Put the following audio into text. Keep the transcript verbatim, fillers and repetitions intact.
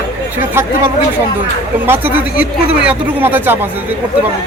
সেখানে থাকতে পারবো কিনা সন্দেহ, এবং বাচ্চাদের ঈদ করতে পারি এতটুকু মাথায় চাপ আছে যে করতে পারবো।